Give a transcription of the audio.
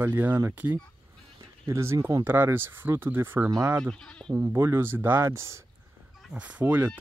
Avaliando aqui, eles encontraram esse fruto deformado com bolhosidades, a folha